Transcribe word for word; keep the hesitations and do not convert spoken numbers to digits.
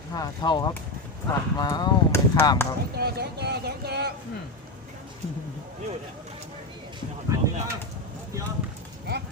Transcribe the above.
ห้าเท่าครับตัดมาเอ้าไม่ข้ามครับ สองต่อสองต่อสองต่อ